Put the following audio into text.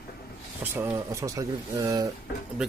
Short circuit.